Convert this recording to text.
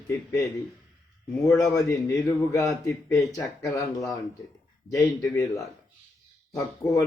తిప్పేది. మూడవది నిలువుగా తిప్పే చక్రం లాంటిది, జైంట్ వీల్ లాగా. తక్కువ.